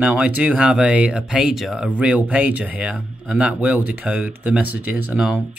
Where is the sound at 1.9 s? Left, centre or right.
Right.